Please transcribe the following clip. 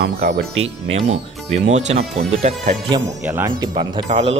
కాబట్టి మేము విమోచన పొందుట తథ్యము. ఎలాంటి బంధకాలలో.